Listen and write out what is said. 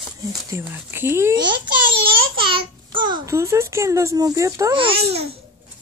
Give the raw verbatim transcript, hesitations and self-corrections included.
Este va aquí. Tú sos quien los movió todos.